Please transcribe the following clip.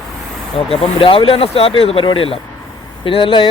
Okay, അപ്പം രാവിലെ തന്നെ സ്റ്റാർട്ട് ചെയ്തു പരിപാടിയെല്ലാം. പിന്നെ ഇതെല്ലാം.